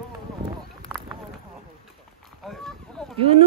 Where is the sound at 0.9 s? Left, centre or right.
Centre.